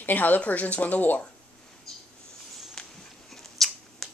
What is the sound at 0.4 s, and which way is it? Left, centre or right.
Speech, left.